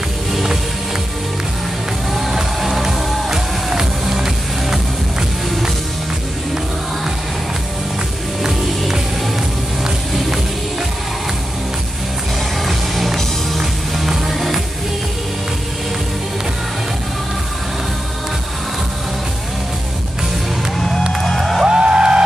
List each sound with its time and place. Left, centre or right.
0.3 s music: centre
2.1 s music: centre
8.4 s music: centre
12.6 s music: centre
21.2 s music: centre
21.6 s music: right